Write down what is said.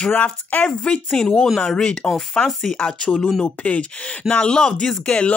Draft everything wey una read on Fancy Acholonu page. Na love this girl.